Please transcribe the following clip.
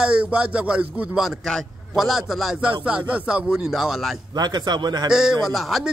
Ba Jagwal is good man kai. Wallahi tallahi zan sa money na wallahi. Za ka sa mana hannun jari. Eh, wallahi hannun.